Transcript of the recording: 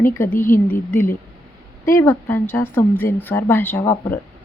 आणि कधी हिंदीत दिले. ते भक्तांच्या समजेनुसार भाषा वापरत.